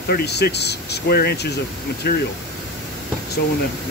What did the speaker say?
36 square inches of material. So when the